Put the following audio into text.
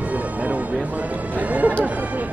Metal Rama.